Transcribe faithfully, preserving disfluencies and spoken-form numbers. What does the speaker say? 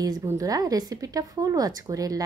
Please বন্ধুরা, রেসিপিটা full watch করে।